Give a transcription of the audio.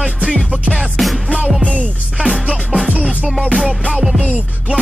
19 for casket and flower moves. Packed up my tools for my raw power move.